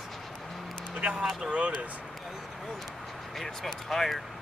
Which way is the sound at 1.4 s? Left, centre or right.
Right.